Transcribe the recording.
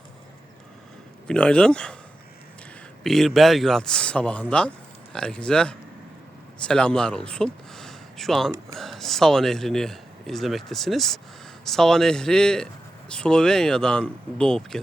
Günaydın. Bir Belgrad sabahından herkese selamlar olsun. Şu an Sava Nehri'ni izlemektesiniz. Sava Nehri Slovenya'dan doğup gelen.